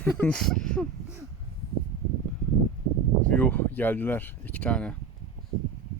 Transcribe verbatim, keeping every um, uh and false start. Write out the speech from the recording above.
Yuh, geldiler iki tane.